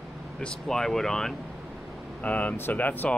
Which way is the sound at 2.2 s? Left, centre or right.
Left.